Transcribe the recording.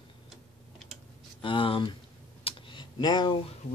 Now